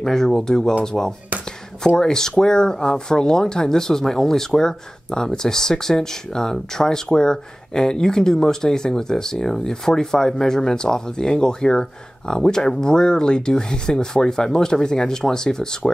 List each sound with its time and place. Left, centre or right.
0.0 s speech: centre